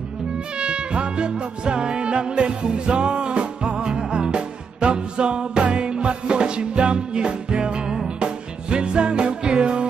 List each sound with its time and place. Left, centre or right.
0.6 s music: right